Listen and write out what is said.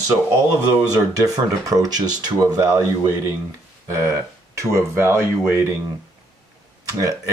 So all of those are different approaches to evaluating